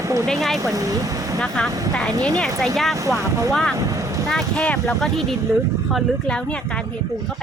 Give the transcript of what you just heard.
ปูนได้ง่ายกว่านี้นะคะ แต่อันนี้เนี่ยจะยากกว่าเพราะว่าหน้าแคบแล้วก็ที่ดินลึก พอลึกแล้วเนี่ยการเทปูนเข้าไป